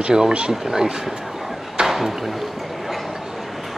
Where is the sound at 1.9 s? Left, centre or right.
Centre.